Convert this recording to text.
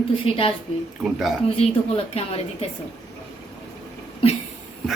কিন্তু সেটা আসবে। কোনটা? তুমি যে ঈদ উপলক্ষে আমারে দিতেছো।